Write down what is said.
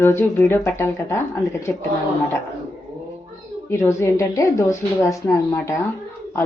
రోజు వీడియో పెట్టాలి కదా, అందుకని చెప్తున్నాను అనమాట. ఈరోజు ఏంటంటే దోశలు వేస్తున్నాను అనమాట.